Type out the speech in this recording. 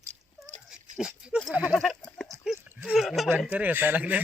बंद कर, हसायला लागले.